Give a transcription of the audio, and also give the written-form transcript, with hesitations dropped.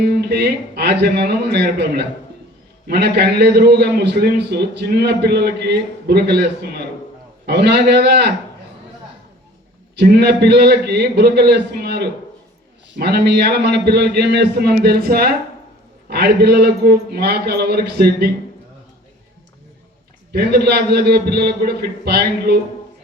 ఎటువంటి ఆచరణను నేర్పడంలే. మన కళ్ళెదురుగా ముస్లిమ్స్ చిన్న పిల్లలకి బురకలేస్తున్నారు, అవునా కదా? చిన్న పిల్లలకి బురకలేస్తున్నారు. మనం ఇవాళ మన పిల్లలకి ఏం వేస్తున్నాం తెలుసా? ఆడపిల్లలకు మోకాల వరకు షెడ్డి, 10th class చదివే పిల్లలకు కూడా ఫిట్ పాయింట్లు.